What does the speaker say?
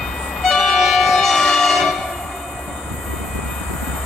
(no speech)